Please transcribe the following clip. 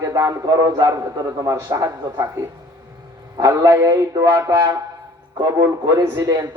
দান করো যার ভেতরে তোমার সাহায্য থাকে। আল্লাহ এই দোয়াটা কবুল করেছিলেন।